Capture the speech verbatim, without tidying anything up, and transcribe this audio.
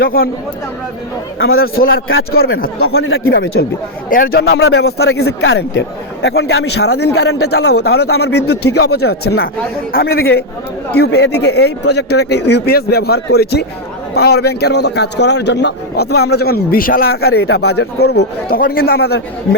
যখন আমাদের সোলার কাজ করবে না, তখন এটা কিভাবে চলবে? এর জন্য আমরা ব্যবস্থা রেখেছি কারেন্টের। এখন কি আমি সারাদিন কারেন্টে চালাবো? তাহলে তো আমার বিদ্যুৎ ঠিকই অপচয় হচ্ছে না। আমি এদিকে ইউপি এদিকে এই প্রজেক্টের একটা ইউপিএস ব্যবহার করেছি পাওয়ার ব্যাংকের মতো কাজ করার জন্য। অথবা আমরা যখন বিশাল আকারে এটা বাজেট করব, তখন কিন্তু আমাদের।